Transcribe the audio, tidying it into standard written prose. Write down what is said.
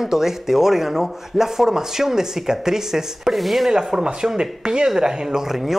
De este órgano, la formación de cicatrices, previene la formación de piedras en los riñones.